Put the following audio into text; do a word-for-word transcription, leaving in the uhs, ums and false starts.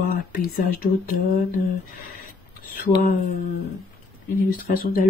Un paysage d'automne, soit euh, une illustration d'Halloween.